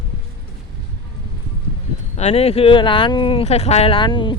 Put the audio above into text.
อันนี้คือร้านคล้ายๆร้าน